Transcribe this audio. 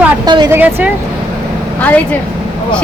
8টা বেজে গেছে। আর এই যে।